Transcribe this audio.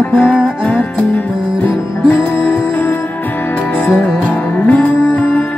Apa arti merindu selalu.